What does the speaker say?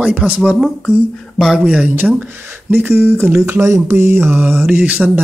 វាយ password មកគឺបើកវាហើយ។អញ្ចឹងនេះគឺគន្លឹះខ្លីអំពី restriction។